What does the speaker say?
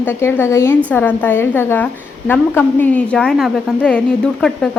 ಅಂತ ಕೇಳಿದಾಗ, ಏನು ಸರ್ ಅಂತ ಹೇಳಿದಾಗ, ನಮ್ಮ ಕಂಪ್ನಿ ನೀವು ಜಾಯ್ನ್ ಆಗಬೇಕಂದ್ರೆ ನೀವು ದುಡ್ಡು ಕಟ್ಟಬೇಕು.